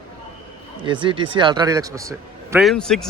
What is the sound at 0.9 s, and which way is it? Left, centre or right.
Speech, right.